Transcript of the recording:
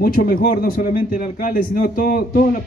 Mucho mejor, no solamente el alcalde, sino toda la